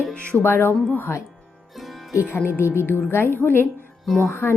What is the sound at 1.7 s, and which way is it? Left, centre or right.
Music, centre.